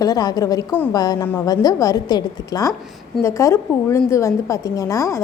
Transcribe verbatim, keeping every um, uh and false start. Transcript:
Colour ஆகிற வரைக்கும் வ நம்ம வந்து வறுத்து எடுத்துக்கலாம். இந்த கருப்பு உளுந்து வந்து பார்த்திங்கன்னா.